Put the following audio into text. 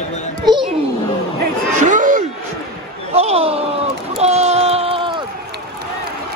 Ooh! Shoot! Oh, come on!